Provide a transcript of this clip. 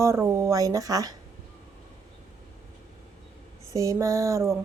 รวยนะคะ เสมาหลวง